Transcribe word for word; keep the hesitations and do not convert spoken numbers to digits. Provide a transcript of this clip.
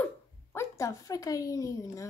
What the frick? I didn't even know.